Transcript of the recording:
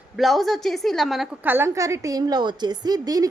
Blouse వచ్చేసి ఇలా మనకు కలంకారీ టీంలో వచ్చేసి దీనికి.